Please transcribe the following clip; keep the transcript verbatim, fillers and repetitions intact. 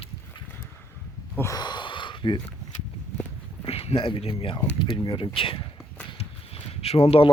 Oh, bir ne bileyim ya, bilmiyorum ki. Şu anda.